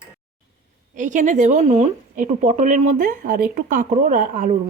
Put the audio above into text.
এইখানে দেবো নুন একটু পটলের মধ্যে আর একটু কাঁকরোল আর আলুর।